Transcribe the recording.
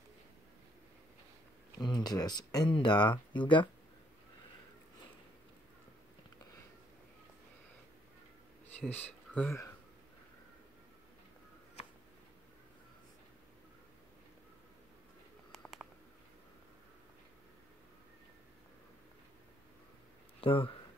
It says Enda Yuga. Says the.